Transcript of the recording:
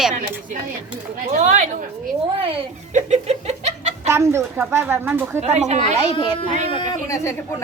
โอ้ยลูก โอ้ย ตำดูดเข้าไปว่ามันบ่คือตำบักหุ่งได้เผ็ดนะ ให้มากระทิน